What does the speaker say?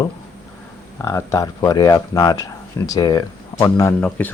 তারপরে আপনার যে অন্যান্য কিছু।